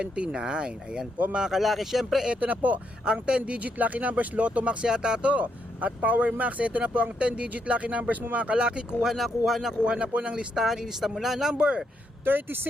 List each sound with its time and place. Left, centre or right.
0.3 s speech: centre
2.4 s speech: right
3.1 s speech: right
9.0 s speech: centre
9.8 s speech: right
10.6 s speech: centre
12.2 s speech: right